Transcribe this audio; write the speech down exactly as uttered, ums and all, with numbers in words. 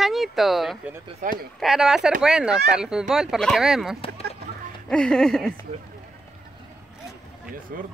Añitos. Sí, tiene tres años. Pero va a ser bueno para el fútbol, por lo que vemos. Sí, es zurdo.